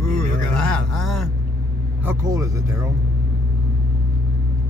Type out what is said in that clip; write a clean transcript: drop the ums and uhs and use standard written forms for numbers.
Ooh, look at that, huh? How cold is it, Daryl?